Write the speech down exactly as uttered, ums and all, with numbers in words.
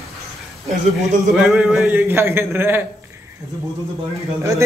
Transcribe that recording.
ऐसे बोतल से पानी ओए ओए ओए, ये क्या कर रहा है? ऐसे बोतल से पानी निकालता।